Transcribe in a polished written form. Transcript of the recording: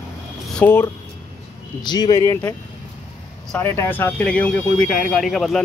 4G variant है, सारे tyre साथ के लगे होंगे, कोई भी टायर गाड़ी का बदला।